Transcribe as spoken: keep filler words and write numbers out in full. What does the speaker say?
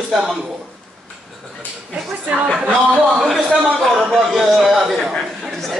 Stiamo ancora. E questo è un altro. No, no, non ci stiamo ancora proprio a finale.